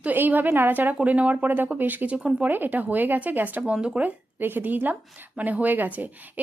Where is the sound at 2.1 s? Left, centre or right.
Right.